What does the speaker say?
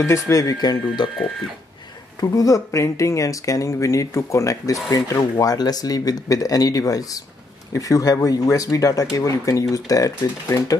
This way we can do the copy. To do the printing and scanning, we need to connect this printer wirelessly with any device. If you have a USB data cable, you can use that with printer.